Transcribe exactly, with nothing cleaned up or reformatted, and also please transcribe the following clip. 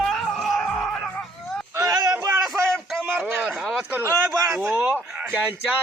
अय, बाळासाहेब का मारताय? आवाज आवाज करू. अय, बाळासाहेब. तो त्यांच्या.